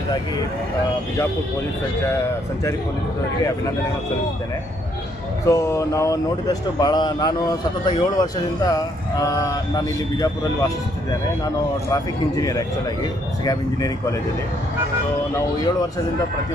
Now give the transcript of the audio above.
Bijapur police ಸಂಚಾರಿ ಪೊಲೀಸರಿಗೆ ಅಭಿನಂದನೆಗಳನ್ನು ಸಲ್ಲಿಸುತ್ತೇನೆ. ಸೊ ನಾವು ನೋಡಿದಷ್ಟು ಭಾಳ, ನಾನು ಸತತ 7 ವರ್ಷದಿಂದ ನಾನು ಇಲ್ಲಿ ಬಿಜಾಪುರಲ್ಲಿ ವಾಸಿಸುತ್ತಿದ್ದೇನೆ. ನಾನು ಟ್ರಾಫಿಕ್ ಇಂಜಿನಿಯರ್ ಆ್ಯಕ್ಚುಲಾಗಿ ಸಿಗ್ಯಾಬ್ ಇಂಜಿನಿಯರಿಂಗ್ ಕಾಲೇಜಲ್ಲಿ. ಸೊ ನಾವು 7 ವರ್ಷದಿಂದ ಪ್ರತಿ